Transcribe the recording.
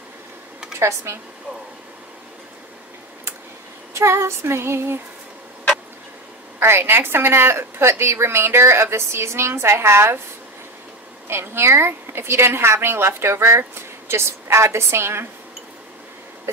Trust me. Trust me. Alright, next I'm going to put the remainder of the seasonings I have in here. If you didn't have any left over, just add the same.